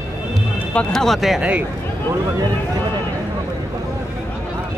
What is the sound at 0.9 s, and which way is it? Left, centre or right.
Speech, centre.